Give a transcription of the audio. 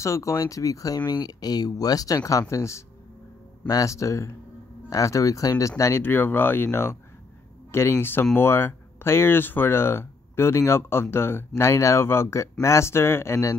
Also going to be claiming a Western Conference Master after we claim this 93 overall, you know, getting some more players for the building up of the 99 overall Master, and then.